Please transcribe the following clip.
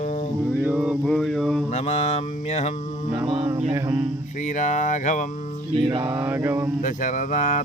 భూయో భూయో నమామ్యహం. నమామ్యహం. శ్రీరాఘవం. శ్రీరాఘవం. దశరథ.